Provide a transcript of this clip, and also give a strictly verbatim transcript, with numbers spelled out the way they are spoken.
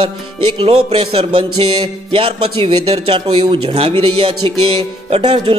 એક low pressure બનશે. ત્યાર પછી વેધર ચાર્ટો એવું જણાવી રહ્યા છે કે અઢાર જુલાઈ.